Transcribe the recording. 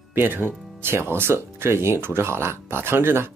变成浅黄色，这已经煮制好了。把汤汁呢。